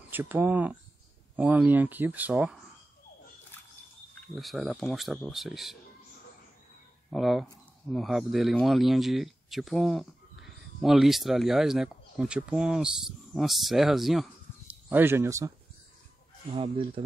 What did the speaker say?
Tipo uma linha aqui, pessoal. Deixa eu ver se vai dar pra mostrar pra vocês. Olha lá, ó, no rabo dele uma linha de tipo uma listra, aliás, né? Com tipo uma serrazinha, ó. Olha aí, Janilson. O rabo dele, tá vendo?